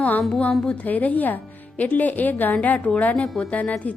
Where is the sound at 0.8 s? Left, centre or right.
Left.